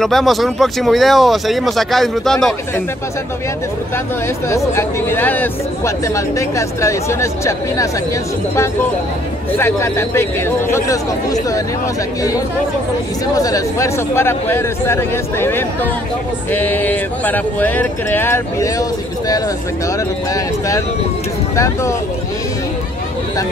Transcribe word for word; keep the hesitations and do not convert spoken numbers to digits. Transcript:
Nos vemos en un próximo video. Seguimos acá disfrutando. Que se estén pasando bien, disfrutando de estas actividades guatemaltecas, tradiciones chapinas aquí en Sumpango, Sacatepéquez. Nosotros con gusto venimos aquí, hicimos el esfuerzo para poder estar en este evento, eh, para poder crear videos y que ustedes los espectadores lo puedan estar disfrutando y también.